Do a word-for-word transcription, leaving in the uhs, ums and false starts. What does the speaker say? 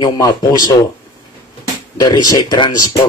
Inyong mga puso. There is a transformation.